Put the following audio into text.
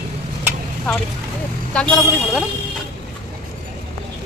খাওয়া দিচ্ছি। চান্দিওয়ালাগুলো ভালো, জানো?